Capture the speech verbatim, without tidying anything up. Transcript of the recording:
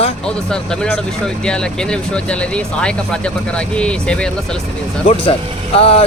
ಹೌದು ಸರ್, ತಮಿಳುನಾಡು ವಿಶ್ವವಿದ್ಯಾಲಯ, ಕೇಂದ್ರೀಯ ವಿಶ್ವವಿದ್ಯಾಲಯದಲ್ಲಿ ಸಹಾಯಕ ಪ್ರಾಧ್ಯಾಪಕರಾಗಿ ಸೇವೆಯನ್ನು ಸಲ್ಲಿಸ್ತಿದ್ದೀನಿ sir. Good sir.